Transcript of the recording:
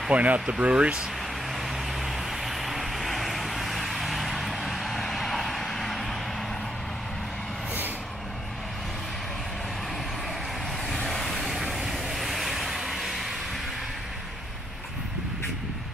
Point out the breweries.